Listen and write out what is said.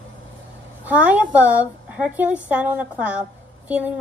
High above, Hercules sat on a cloud, feeling